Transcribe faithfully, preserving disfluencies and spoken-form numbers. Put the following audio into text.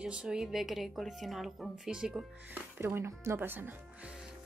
Yo soy de querer coleccionar algo en físico, pero bueno, no pasa nada.